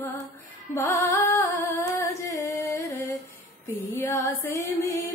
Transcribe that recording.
बाजे रे, पिया से।